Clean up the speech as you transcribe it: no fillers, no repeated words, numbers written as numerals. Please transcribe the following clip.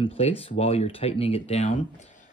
In place while you're tightening it down.